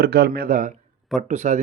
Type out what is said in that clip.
వర్గాల మీద పట్టు సాధించారు.